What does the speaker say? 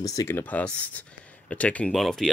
Mystic in the past, attacking one of the